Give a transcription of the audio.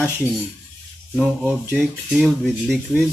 Flashing. No object filled with liquid.